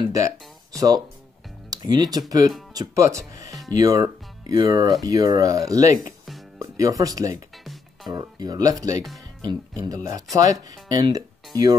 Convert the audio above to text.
That. So you need to put your leg, your first leg, or your left leg in the left side, and your